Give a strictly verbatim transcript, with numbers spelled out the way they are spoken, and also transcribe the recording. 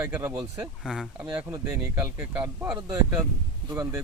পাইকাররা বলছে। হ্যাঁ হ্যাঁ। আমি এখনো দেইনি, কালকে কাটবো আর দু একটা দোকান দিয়ে।